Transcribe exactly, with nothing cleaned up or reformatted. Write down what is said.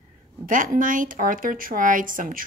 That night, Arthur tried some.